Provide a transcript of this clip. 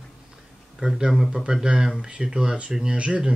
Когда мы попадаем в ситуацию неожиданности,